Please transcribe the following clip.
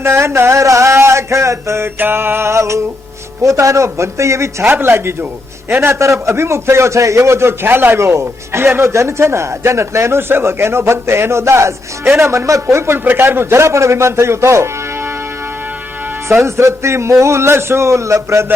ન રાખત કાઉ. પોતાનો ભક્ત એવી છાપ લાગી, જો એના તરફ અભિમુખ થયો છે એવો જો ખ્યાલ આવ્યો, એ એનો જન છે ને, જન એટલે એનો સેવક, એનો ભક્ત, એનો દાસ. એના મનમાં કોઈ પણ પ્રકારનું જરા પણ અભિમાન થયું તો સંસ્કૃતિ મૂલ શૂલ પ્રદ.